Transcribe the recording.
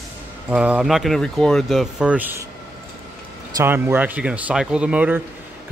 I'm not going to record the first time we're actually going to cycle the motor.